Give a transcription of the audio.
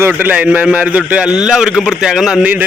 തൊട്ട് ലൈൻമാൻമാർ തൊട്ട് എല്ലാവർക്കും പ്രത്യേകം നന്ദിയുണ്ട്.